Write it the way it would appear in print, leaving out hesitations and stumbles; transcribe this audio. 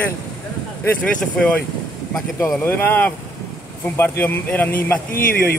Eso fue hoy, más que todo. Lo demás fue un partido, era ni más tibio y